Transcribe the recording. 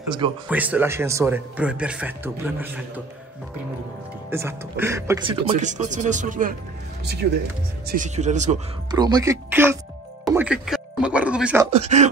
Let's go. Questo è l'ascensore. Bro, è perfetto, bro, è perfetto. Il primo di molti. Esatto. Ma che situazione assurda è. Si chiude? Sì, si chiude, let's go. Bro, ma che cazzo? Ma che cazzo? Ma guarda dove siamo.